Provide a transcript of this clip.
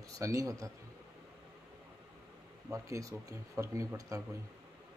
सनी होता था। बाकी ओके, फ़र्क नहीं पड़ता कोई।